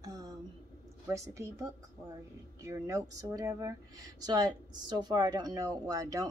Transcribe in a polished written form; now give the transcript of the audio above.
recipe book or your notes or whatever. So far I don't know. Well, I don't